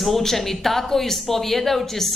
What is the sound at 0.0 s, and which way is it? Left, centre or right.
Speech, centre.